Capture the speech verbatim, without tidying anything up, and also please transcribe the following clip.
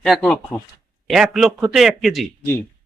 এক লক্ষ। এক লক্ষতে এক কেজি? জি।